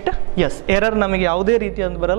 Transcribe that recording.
S, error ನಮಗೆ ಯಾವುದೇ ರೀತಿಯ ಬರಲ್ಲ.